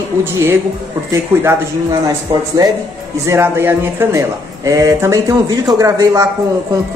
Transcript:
O Diego por ter cuidado de mim lá na Sports Lab e zerado aí a minha canela. Também tem um vídeo que eu gravei lá com o